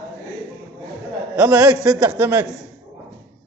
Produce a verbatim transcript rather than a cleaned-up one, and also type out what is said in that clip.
يلا إكس انت اختم إكس.